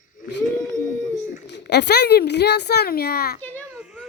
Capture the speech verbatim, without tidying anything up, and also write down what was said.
Efendim Liyan Hanım ya. Geliyor musunuz?